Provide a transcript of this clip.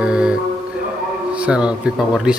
sel pipa Wardis.